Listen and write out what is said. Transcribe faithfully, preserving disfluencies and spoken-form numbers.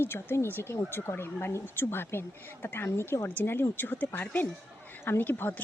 যতই নিজেকে উঁচু করেন বা উঁচু ভাবেন, তাতে আপনি কি অরিজিনালি উঁচু হতে পারবেন? আপনি কি ভদ্র?